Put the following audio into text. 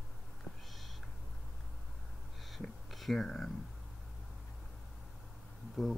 Shit, Kieran.